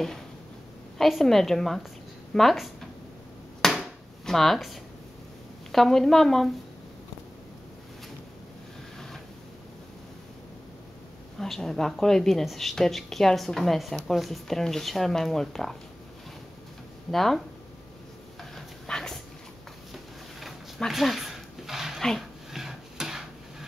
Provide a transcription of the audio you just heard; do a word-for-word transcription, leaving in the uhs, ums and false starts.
Hai să mergem, Max. Max? Max? Come with mama. Așa, acolo e bine să ștergi chiar sub mese, acolo se strânge cel mai mult praf. Da? Max! Max, Max! Hai!